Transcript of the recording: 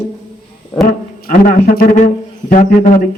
আমরা আশা করব জাতীয়তাবাদী।